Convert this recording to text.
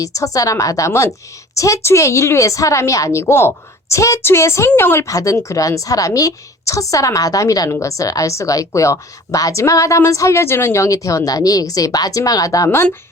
첫사람 아담은 최초의 인류의 사람이 아니고 최초의 생명을 받은 그러한 사람이 첫사람 아담이라는 것을 알 수가 있고요. 마지막 아담은 살려주는 영이 되었나니, 그래서 이 마지막 아담은